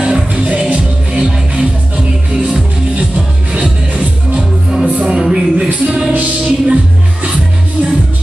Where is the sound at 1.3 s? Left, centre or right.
Centre.